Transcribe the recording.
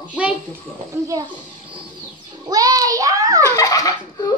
Wait, I'm gonna. Wait! Ah!